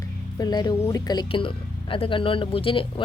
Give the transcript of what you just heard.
പിള്ളേർ ഓടിക്കളിക്കുന്നു. അത് കണ്ടുകൊണ്ട് ഭുജന്.